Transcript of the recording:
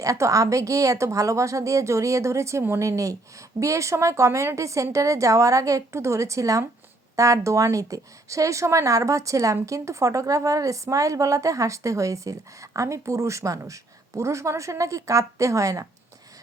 এত আবেগে এত ভালোবাসা দিয়ে জড়িয়ে ধরেছি মনে নেই। বিয়ের সময় কমিউনিটি সেন্টারে যাওয়ার আগে একটু ধরেছিলাম তার দোয়া নিতে। সেই সময় নার্ভাস ছিলাম, কিন্তু ফটোগ্রাফারের স্মাইল বলাতে হাসতে হয়েছিল। আমি পুরুষ মানুষ, পুরুষ মানুষের নাকি কাঁদতে হয় না।